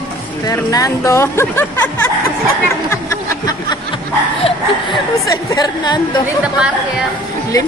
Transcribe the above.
Fernando. Jose Fernando. Linda Parker.